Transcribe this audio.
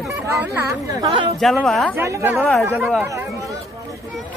जलवा जलवा है जलवा।